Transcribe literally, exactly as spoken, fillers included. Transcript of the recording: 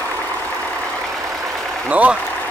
Ну?